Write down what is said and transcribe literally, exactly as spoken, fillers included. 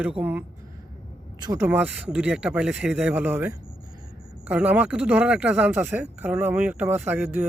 এরকম ছোটো মাছ দুটি একটা পাইলে ছেড়ে দেয় ভালো হবে, কারণ আমার কিন্তু ধরার একটা চান্স আছে, কারণ আমি একটা মাছ আগে।